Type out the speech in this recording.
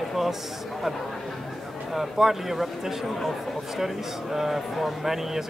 It was partly a repetition of studies from many years.